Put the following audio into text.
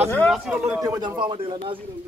Naasiiroo loori teema jaŋ faama de la, naasiiroo.